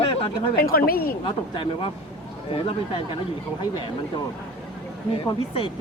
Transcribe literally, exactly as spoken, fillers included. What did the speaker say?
ตอนที่เขาให้แหวน เป็นคนไม่หยิ่ง เราตกใจไหมว่าสมมติเราเป็นแฟนกันแล้วอยู่ดีเขาให้แหวนมันจะแบบมีความพิเศษ